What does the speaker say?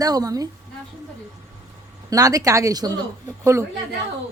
দেখো মামি, না দেখে আগেই সুন্দর। খোলো।